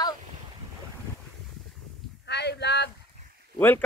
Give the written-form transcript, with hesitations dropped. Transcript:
Hi vlog. Welcome.